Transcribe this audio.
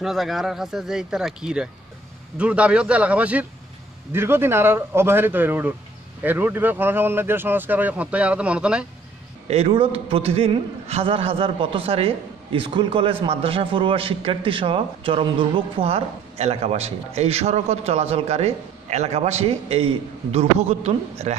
জাগে আঁরার কাছে যে ইতারা কি রে। জোর দাবি অদ্দে এলাকাবাসীর, দীর্ঘদিন আঁরার অবহেলিত এই রোড। এই রোড ইবা কোনো সময় মধ্যে সংস্কার অয়, হত্তই আঁরার তো মনত নাই। এই রোডত প্রতিদিন হাজার হাজার পথচারী, স্কুল, কলেজ, মাদ্রাসা পড়ুয়া শিক্ষার্থী সহ চরম দুর্ভোগ পোহার এলাকাবাসী। এই সড়কত চলাচলকারী এলাকাবাসী এই দুর্ভোগত্তুন রেহাই।